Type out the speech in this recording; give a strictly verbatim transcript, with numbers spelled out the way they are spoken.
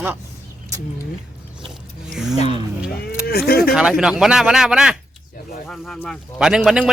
เนาะ อะไรพี่น้องบ่น่าบ่น่าบ่น่า ผ่านผ่านมา บาทหนึ่งบาทหนึ่ง.